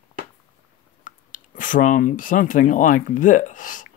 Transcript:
From something like this.